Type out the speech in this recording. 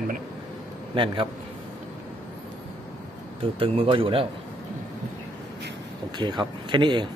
แน่นครับ ตึงมือก็อยู่แล้ว โอเคครับแค่นี้เอง